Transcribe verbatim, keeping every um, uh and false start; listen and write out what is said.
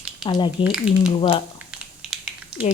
అలాగే ఇంగువ.